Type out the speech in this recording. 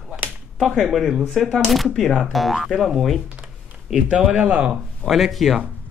Toca aí, Murilo. Você tá muito pirata hoje, pelo amor, hein? Então, olha lá, ó. Olha aqui, ó.